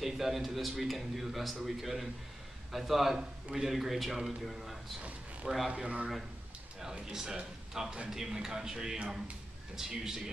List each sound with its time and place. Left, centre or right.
0.0 s a man's voice: centre
5.7 s a man's voice: right